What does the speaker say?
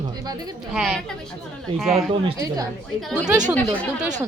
হ্যাঁ। এই কালারটাও মিষ্টি কালার। দুটোই সুন্দর, দুটোই সুন্দর।